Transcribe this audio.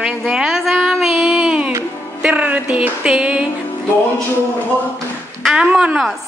Vámonos.